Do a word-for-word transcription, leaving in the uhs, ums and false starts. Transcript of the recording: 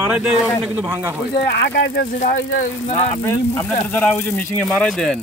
মারাই দেয় ওখানে কিন্তু ভাঙ্গা হয়। আপনাদের যারা ওই যে মিশিং এ মারাই দেন।